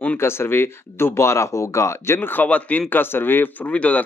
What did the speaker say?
उनका सर्वे दोबारा होगा। जिन ख़वातीन का सर्वे फरवरी 2000।